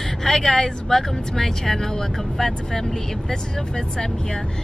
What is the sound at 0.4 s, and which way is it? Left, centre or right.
Speech, left.